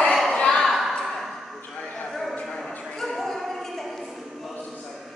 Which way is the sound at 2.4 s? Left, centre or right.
Centre.